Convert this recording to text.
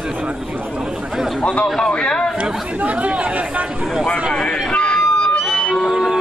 On n'entend rien.